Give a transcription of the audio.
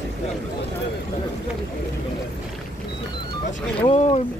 Oo.